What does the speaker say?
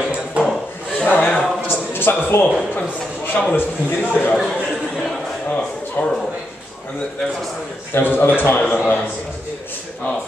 Across the floor. Oh yeah, just like the floor. Trying to shovel this fucking guinea pig up. Oh, it's horrible. And there was this other time that oh.